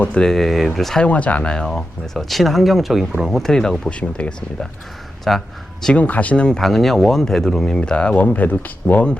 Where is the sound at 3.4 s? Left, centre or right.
Centre.